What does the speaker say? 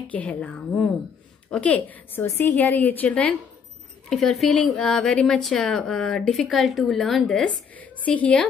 कहलाऊं. Okay, so see here, you children, if you are feeling very much difficult to learn this, see here.